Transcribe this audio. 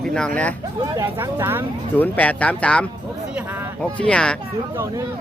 พี่น้องนะ 0833 0833 645 645 091.